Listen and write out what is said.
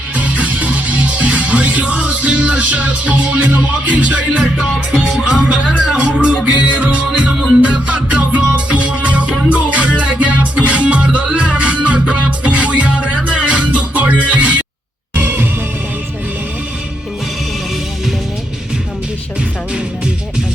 High class ನಿನ್ನ shape, ನಿನ್ನ walking style top. ಬೇರೆ ಹುಡುಗಿರು ನಿನ್ನ ಮುಂದೆ ಪಕ್ಕ ಫ್ಲಾಪು. ನೋಡ್ಕೊಂಡು ಒಳ್ಳೆ ಗ್ಯಾಪು ಮಾಡ್ದಲ್ಲೇ ನನ್ನ ಟ್ರಾಪು, ಯಾರೇನೆ ಎಂದುಕೊಳ್ಳಿ. ಡ್ಯಾನ್ಸ್ ಆದಮೇಲೆ ನಿಮಗೆ ಗೊತ್ತು, ಮಂಡ್ಯ ಅಂದಮೇಲೆ ಅಂಬರೀಷ್ ಅವ್ರ ಸಾಂಗ್ ಇಲ್ಲ ಅಂದರೆ.